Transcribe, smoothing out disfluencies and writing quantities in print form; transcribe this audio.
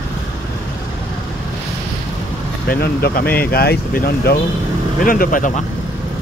Binondo kami, guys. Binondo. Binondo pa ito, ma?